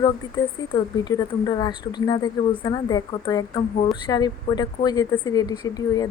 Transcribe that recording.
Blog দিতেছি, তো ভিডিওটা তোমরা লাস্ট অব্দি না দেখলে বুঝতে না। দেখো তো একদম হলুদ শাড়ি পরে কই যেতেছি রেডি সেডি হইয়া।